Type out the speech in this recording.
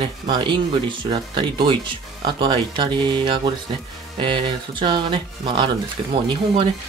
ね、まあ、English だったり、Deutsch、あとはイタリア語ですね。そちらがね、まあ、あるんですけども、日本語はね、